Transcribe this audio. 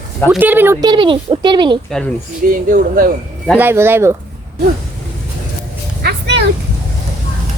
উঠতে পারবি নি, উঠতে পারবি নি, উঠতে পারবি নি। পারবি নি। যাইবো যাইবো। আস্তে উঠ।